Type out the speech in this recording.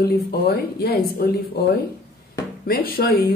Olive oil. Here is olive oil. Make sure you